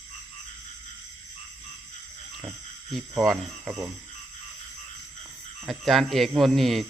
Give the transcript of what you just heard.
ครับพี่พรครับผม อาจารย์เอกงวดนี้